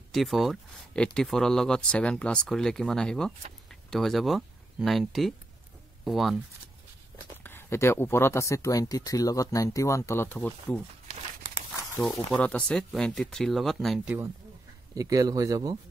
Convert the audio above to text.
84, 84ৰ লগত 7 প্লাছ কৰিলে কিমান আহিব? এইটো হৈ যাব 91। এতিয়া ওপৰত আছে 23ৰ লগত 91, তলত হ'ব 2। তো ওপৰত আছে 23ৰ লগত 91, ইকুৱেল হৈ যাব।